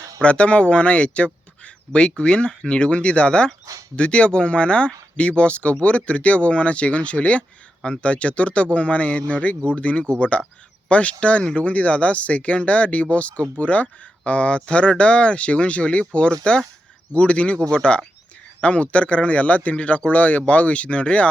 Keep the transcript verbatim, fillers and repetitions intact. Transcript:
ಪ್ರಥಮ ಬಹುಮಾನ H F bike win Nidagundi ದಾದ, ದ್ವಿತೀಯ ಬಹುಮಾನ ಡಿ ಬಾಸ್ ಕಬ್ಬೂರ್, ತೃತೀಯ ಬಹುಮಾನ ಶೇಗನ್ ಶೋಲಿ ಅಂತ, ಚತುರ್ಥ ಬಹುಮಾನ ಏನು ನೋಡ್ರಿ ಗೂಡ್ದಿನಿ ಕುಬೋಟ. ಫಸ್ಟ್ ನಿಡಗುಂದಿ ದಾದ, second D boss Kabbur, third Shegun Sholi, fourth ಗೂಡ್ದಿನಿ ಕುಬೋಟ. ನಮ್ಮ ಉತ್ತರ ಕರ್ನಾಟಕದ ಎಲ್ಲ ತಿಂಡಿ ಟ್ರಕ್ಗಳು ಭಾಗವಹಿಸಿದ್ ನೋಡ್ರಿ.